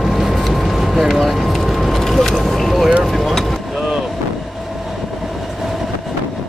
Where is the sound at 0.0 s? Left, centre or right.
Centre.